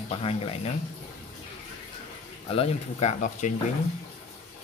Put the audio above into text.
បង្ហាញកន្លែងហ្នឹងឥឡូវខ្ញុំធ្វើការដោះចេញវិញ។